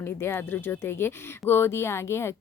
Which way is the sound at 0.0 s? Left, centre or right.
Left.